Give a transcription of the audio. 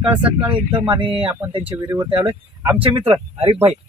सकाळ सकाळी एकदम आणि आपण त्यांच्या विहिरीवरती आलोय. आमचे मित्र आरिफ भाई.